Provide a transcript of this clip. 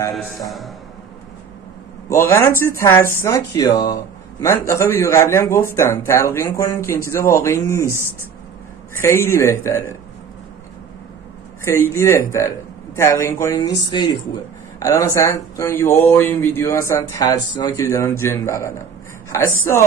ترسم. واقعا هم چیز ترسناکی ها. من آخه ویدیو قبلی هم گفتم تلقین کنیم که این چیزا واقعی نیست، خیلی بهتره، خیلی بهتره تلقین کنیم نیست، خیلی خوبه. الان مثلا تو می‌گی اوه این ویدیو مثلا ترسناکه، دارم جن بغلم هستا.